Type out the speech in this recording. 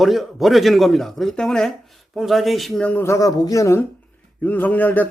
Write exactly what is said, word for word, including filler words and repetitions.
버려지는 겁니다. 그렇기 때문에 본사제 신명도사가 보기에는 윤석열